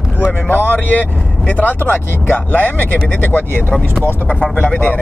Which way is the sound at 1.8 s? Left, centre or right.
Left.